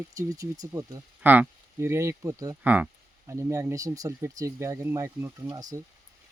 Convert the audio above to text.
24 24चं पोतं, युरिया एक पोतं आणि मॅग्नेशियम सल्फेटची एक बॅग आणि मायक्रोन्यूट्रन असं.